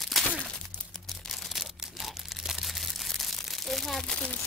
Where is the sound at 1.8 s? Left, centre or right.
Centre.